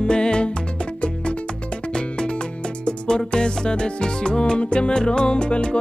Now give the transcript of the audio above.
Porque esta decisión que me rompe el corazón.